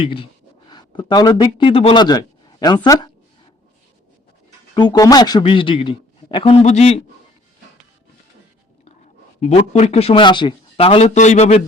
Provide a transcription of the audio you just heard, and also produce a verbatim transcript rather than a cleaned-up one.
Degree. তো তাহলে দেখতেই তো বলা যায় অ্যান্সার টু কমা একশো বিশ ডিগ্রি। এখন বুঝি বোর্ড পরীক্ষার সময় আসে, তাহলে তো এইভাবে।